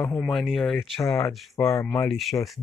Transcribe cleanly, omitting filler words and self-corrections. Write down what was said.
Woman here charged for malicious